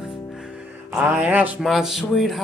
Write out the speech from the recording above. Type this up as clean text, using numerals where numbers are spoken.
I asked my sweetheart.